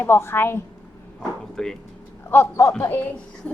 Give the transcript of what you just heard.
บอกใคร บอกตัวเอง บอกตัวเอง